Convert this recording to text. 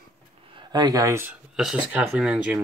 Hi guys, this is Kathleen and James.